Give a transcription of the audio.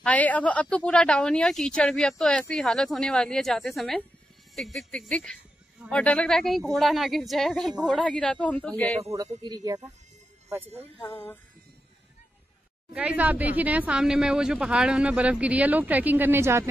हाय, अब तो पूरा डाउन ही और कीचड़ भी, अब तो ऐसी हालत होने वाली है जाते समय, टिक टिक टिक टिक। और डर लग रहा है कहीं घोड़ा ना गिर जाए, अगर घोड़ा गिरा तो हम तो गए। घोड़ा तो गिर ही गया था, बच गए। हाँ। गाइस आप देख ही रहे हैं सामने में वो जो पहाड़ है उनमें बर्फ गिरी है, लोग ट्रैकिंग करने जाते।